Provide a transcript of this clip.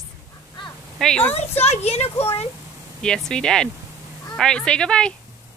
All right. Oh, we saw a unicorn. Yes, we did. All right, say goodbye.